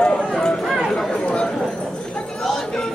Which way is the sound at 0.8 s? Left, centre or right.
Centre.